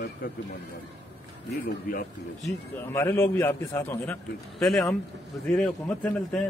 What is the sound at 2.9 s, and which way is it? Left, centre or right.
A man's voice, centre.